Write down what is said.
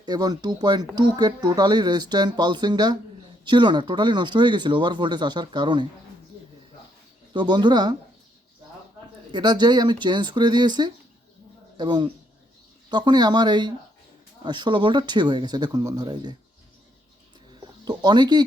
এবং 2.2K totally resistance পালসিংটা ছিল না, টোটালি নষ্ট হয়ে গেছিলো ওভার ভোল্টেজ আসার কারণে। তো বন্ধুরা, এটা যেই আমি চেঞ্জ করে দিয়েছি এবং তখনই আমার এই 16 ভোল্টটা ঠিক হয়ে গেছে। দেখুন বন্ধুরা, এই যে। তো অনেকেই